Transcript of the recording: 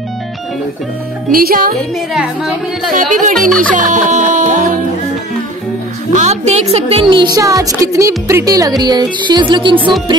Nisha, happy birthday Nisha. आप देख सकते हैं निशा आज कितनी प्रिटी लग रही है। She is looking so pretty.